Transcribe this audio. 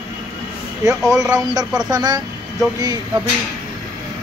ये allrounder person है जो कि अभी।